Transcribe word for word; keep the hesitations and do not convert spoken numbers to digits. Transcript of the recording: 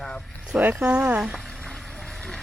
สวยค่ะ